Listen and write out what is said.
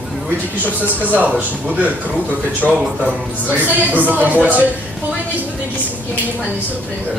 Ви тільки що все сказали, що буде круто, качово, там, зрив, Ну, все як вибух емоцій. завжди, але повинні ж бути якісь такі мінімальні сюрпризи.